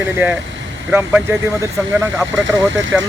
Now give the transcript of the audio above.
केलेली आहे. ग्रामपंचायतीमधील संगणक ऑपरेटर होते त्यांना.